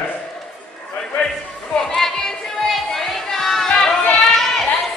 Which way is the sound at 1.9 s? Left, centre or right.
Centre.